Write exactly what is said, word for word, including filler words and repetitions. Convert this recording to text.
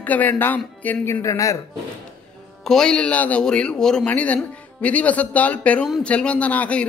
வேண்டாம் என்கின்றனர். கோயில் இல்லாத ஊரில் ஒரு மனிதன் விதிவசத்தால் பெரும் செல்வந்தனாக.